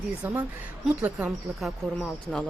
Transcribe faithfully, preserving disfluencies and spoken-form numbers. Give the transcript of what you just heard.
Zaman mutlaka mutlaka koruma altına alalım.